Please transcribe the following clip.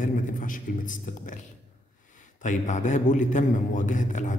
ما تنفعش كلمة استقبال. طيب بعدها بيقول لي تم مواجهة العديد.